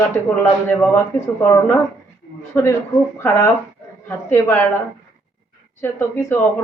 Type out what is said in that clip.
করলাম যে বাবা কিছু করো না, শরীর খুব খারাপ, হাঁটতে পারে না, সে তো কিছু।